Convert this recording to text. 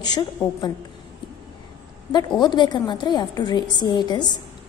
Should open. But ಓದ್ಬೇಕಾದ್ರೆ ಮಾತ್ರ you have to see it is.